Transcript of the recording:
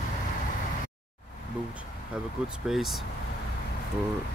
Boot have a good space for